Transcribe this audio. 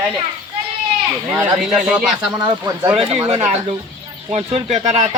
મારા બીજા થોડા પાછા મને આલો, 5,000 રૂપિયા તમારા. દઉં 500 રૂપિયા તારા હતા.